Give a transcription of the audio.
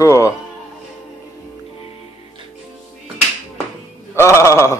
Cool. Oh.